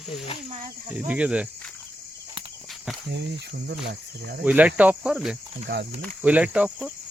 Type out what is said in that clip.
এদিকে দেখ। হেবি সুন্দর লাগছে রে। আরে ওই লাইটটা অফ কর দে। গাছগুলো। ওই লাইটটা অফ কর।